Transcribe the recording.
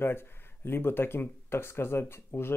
Либо таким, так сказать, уже.